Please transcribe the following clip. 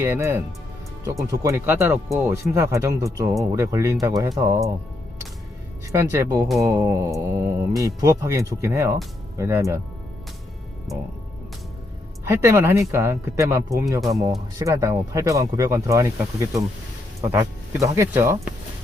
에는 조금 조건이 까다롭고 심사 과정도 좀 오래 걸린다고 해서 시간제 보험이 부업하기는 좋긴 해요. 왜냐하면 뭐 할 때만 하니까 그때만 보험료가 뭐 시간당 뭐 800원, 900원 들어가니까 그게 좀 더 낫기도 하겠죠.